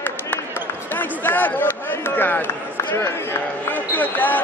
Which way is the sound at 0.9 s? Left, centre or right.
Left.